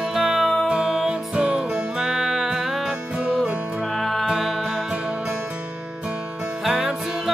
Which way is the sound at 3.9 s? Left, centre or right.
Centre.